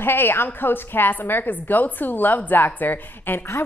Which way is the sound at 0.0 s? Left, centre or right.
Left.